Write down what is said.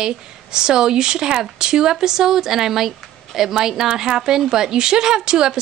So you should have 2 episodes, and it might not happen, but you should have 2 episodes.